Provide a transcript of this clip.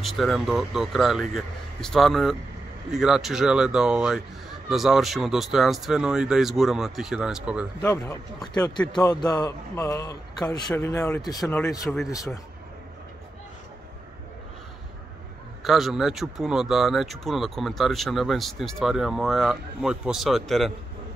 Teren do kraja lige. I stvarno igrači žele da završimo dostojanstveno i da izguramo na tih 11 pobeda. Dobro, hteo ti to da kažeš ili ne, ali ti se na licu vidi sve. Kažem, neću puno da komentarišem, ne bavim se tim stvarima, moj posao je teren.